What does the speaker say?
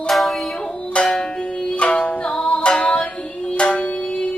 及びない。